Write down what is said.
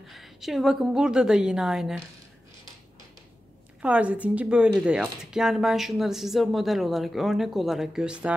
Şimdi bakın burada da yine aynı. Farz edin ki böyle de yaptık. Yani ben şunları size model olarak, örnek olarak gösterdim.